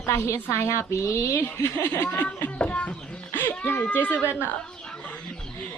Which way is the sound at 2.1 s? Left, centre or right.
Left.